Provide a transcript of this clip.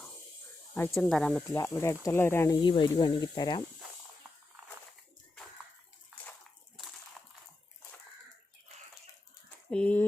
അയച്ചൊന്നും തരാൻ പറ്റില്ല. ഇവിടെ അടുത്തുള്ളവരാണെങ്കിൽ വരുവാണെങ്കിൽ തരാം.